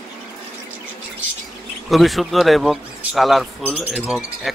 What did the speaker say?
খুবই সুন্দর এবং কালারফুল এবং।